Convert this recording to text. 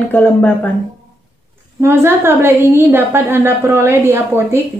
Kelembapan. Noza tablet ini dapat Anda peroleh di apotik.